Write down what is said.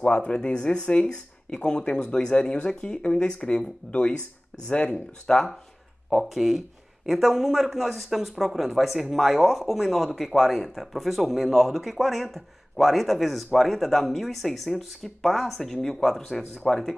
4 é 16, e como temos dois zerinhos aqui, eu ainda escrevo dois zerinhos, tá? Ok? Então, o número que nós estamos procurando vai ser maior ou menor do que 40? Professor, menor do que 40. 40 vezes 40 dá 1.600, que passa de 1.444.